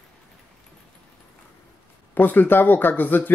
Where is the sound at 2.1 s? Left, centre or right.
Left.